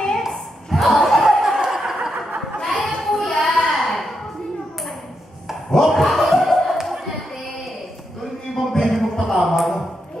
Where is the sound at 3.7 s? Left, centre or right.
Centre.